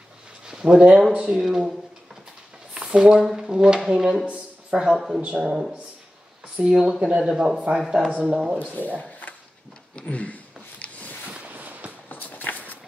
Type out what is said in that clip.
We're down to 4 more payments for health insurance. So you're looking at about $5,000 there.